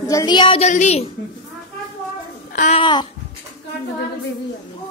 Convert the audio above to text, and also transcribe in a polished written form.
जल्दी आओ, जल्दी आओ।